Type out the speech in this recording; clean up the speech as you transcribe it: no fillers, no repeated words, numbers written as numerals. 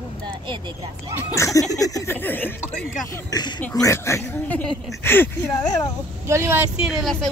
Es desgracia. Oiga. Tiradero. Yo le iba a decir en la segunda.